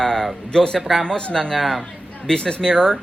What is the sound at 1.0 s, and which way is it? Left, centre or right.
Speech, left.